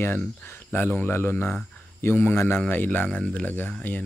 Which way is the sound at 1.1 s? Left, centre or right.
Left.